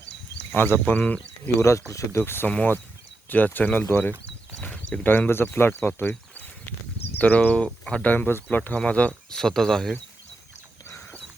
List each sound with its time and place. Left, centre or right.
0.5 s speech: left
1.5 s speech: left
6.0 s a sound: left
7.2 s speech: left
7.5 s speech: centre
8.0 s speech: left
9.3 s speech: centre